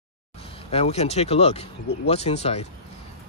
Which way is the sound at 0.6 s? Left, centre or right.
Centre.